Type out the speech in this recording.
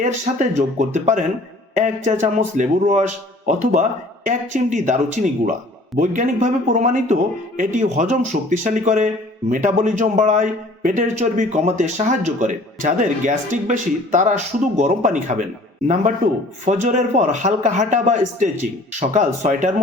এর সাথে যোগ করতে পারেন 1 চা চামচ লেবুর রস অথবা 1 চিমটি দারুচিনি গুঁড়া। বৈজ্ঞানিকভাবে প্রমাণিত এটি হজম শক্তিশালী করে, মেটাবলিজম বাড়ায়, পেটের চর্বি কমাতে সাহায্য করে। যাদের গ্যাস্ট্রিক বেশি তারা শুধু গরম পানি খাবেন। নাম্বার 2, ফজরের পর হালকা হাঁটা বা স্ট্রেচিং। সকাল 6টার।